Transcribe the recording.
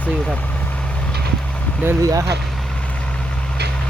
ซื้อครับ เดินเรือครับ